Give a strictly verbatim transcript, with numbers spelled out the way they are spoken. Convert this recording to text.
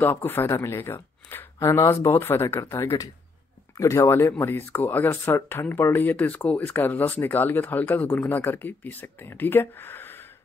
तो आपको फ़ायदा मिलेगा। अनानास बहुत फ़ायदा करता है गठिया गठिया वाले मरीज़ को। अगर सर ठंड पड़ रही है तो इसको इसका रस निकाल के तो हल्का सा गुनगुना करके पी सकते हैं, ठीक है।